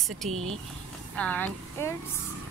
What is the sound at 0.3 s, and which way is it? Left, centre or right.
Speech, right.